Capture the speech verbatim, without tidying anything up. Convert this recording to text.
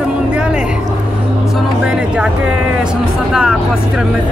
Il mondiale sono bene, già che sono stata quasi tre mesi.